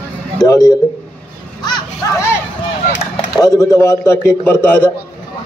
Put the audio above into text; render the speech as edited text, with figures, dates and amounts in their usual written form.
ದಾಳಿಯಲ್ಲಿ ಅದ್ಭುತವಾದ ಕಿಕ್ ಬರ್ತಾ ಇದೆ.